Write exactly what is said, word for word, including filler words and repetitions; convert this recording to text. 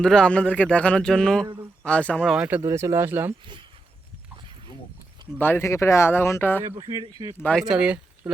বন্ধুরা, আপনাদেরকে দেখানোর জন্য আজ আমরা অনেকটা দূরে চলে আসলাম। বাড়ি থেকে প্রায় আধা ঘন্টা বাইক চালিয়ে।